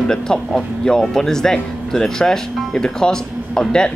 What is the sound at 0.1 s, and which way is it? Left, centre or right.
Speech, centre.